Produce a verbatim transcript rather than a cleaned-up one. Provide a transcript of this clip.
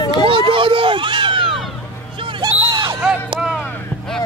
Come on, Jordan!